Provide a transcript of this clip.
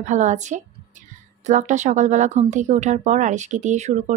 ভালো আছি। ব্লগটা সকালবেলা ঘুম থেকে ওঠার পর আরিশকে দিয়ে শুরু।